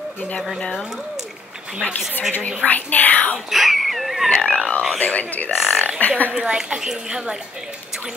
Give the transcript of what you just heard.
You never know. You might get surgery right now. No, they wouldn't do that. They would be like, okay, you have like 20.